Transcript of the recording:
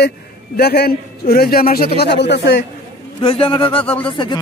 দেখেন রোজ আমার সাথে কথা বলতেছে, রোজ আমার সাথে কথা বলতেছে।